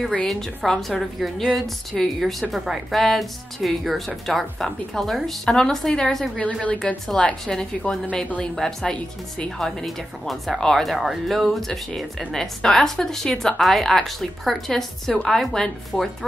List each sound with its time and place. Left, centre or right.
0.3 s a woman's voice: centre
6.3 s a woman's voice: left
7.4 s a woman's voice: centre